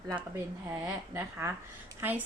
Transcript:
ปลากระเบนแท้นะคะ ให้